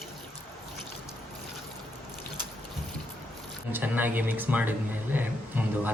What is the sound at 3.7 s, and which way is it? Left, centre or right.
Speech, centre.